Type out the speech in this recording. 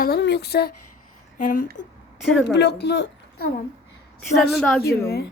Alalım yoksa yani Titan bloklu, tamam. Titan'ın daha güzel 20. oluyor.